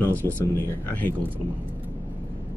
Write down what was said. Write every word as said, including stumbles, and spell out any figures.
Knows what's in there. I hate going to the mall.